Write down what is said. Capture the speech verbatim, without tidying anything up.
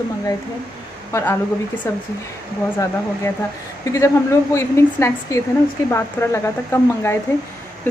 मंगाए थे और आलू गोभी की सब्ज़ी बहुत ज़्यादा हो गया था, क्योंकि जब हम लोग वो इवनिंग स्नैक्स किए थे ना उसके बाद थोड़ा लगा था कम मंगाए थे।